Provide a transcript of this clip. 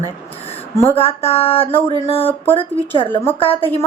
नाही. मग आता नवऱ्यानं परत विचारलं, मग काय आता ही?